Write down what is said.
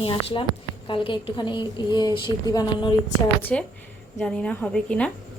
নিয়ে আসলাম। কালকে একটুখানি সিদ্ধি বানানোর ইচ্ছা আছে, জানি না হবে কি না।